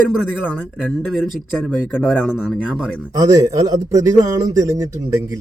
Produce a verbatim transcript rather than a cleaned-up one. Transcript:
പ്രതികളാണ്, രണ്ടുപേരും ശിക്ഷ അനുഭവിക്കേണ്ടവരാണെന്നാണ് ഞാൻ പറയുന്നത്. അതെ, അല്ല, അത് പ്രതികളാണെന്ന് തെളിഞ്ഞിട്ടുണ്ടെങ്കിൽ.